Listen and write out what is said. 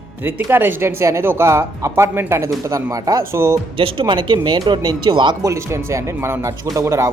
Ritika residency అనేది ఒక apartment అనేది ఉంటుంది అనమాట. సో జస్ట్ మనకి మెయిన్ రోడ్ నుంచి వాకబుల్ డిస్టెన్స్ అండి, మనం నడుచుకుంటూ కూడా.